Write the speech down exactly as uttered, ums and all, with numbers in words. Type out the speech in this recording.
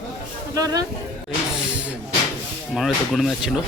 మనోడైతే గుండె మీద వచ్చిండు.